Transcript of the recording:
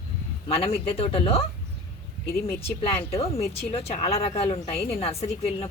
మన మిద్దె తోటలో ఇది మిర్చి ప్లాంట్. మిర్చిలో చాలా రకాలు ఉంటాయి. నేను నర్సరీకి వెళ్ళినప్పుడు.